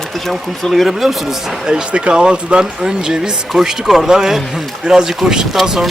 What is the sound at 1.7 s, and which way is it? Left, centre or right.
Speech, centre.